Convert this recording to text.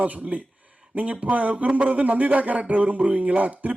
சொல்லி நீங்கள் இப்போ விரும்புறது நந்திதா கேரக்டர் விரும்புவீங்களா? திருப்பி.